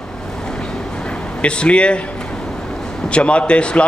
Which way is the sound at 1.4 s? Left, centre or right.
Left.